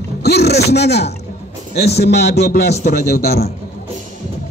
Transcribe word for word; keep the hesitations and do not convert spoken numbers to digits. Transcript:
Kurre semangat S M A dua belas Toraja Utara.